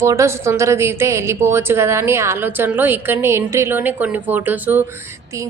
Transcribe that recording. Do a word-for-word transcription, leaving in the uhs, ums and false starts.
Photos తొందరగా దిగితే వెళ్ళిపోవచ్చు కదా అని ఆలోచనలో ఇక్కడనే ఎంట్రీలోనే కొన్ని ఫొటోస్.